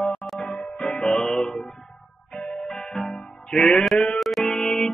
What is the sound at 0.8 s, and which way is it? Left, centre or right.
Music, centre.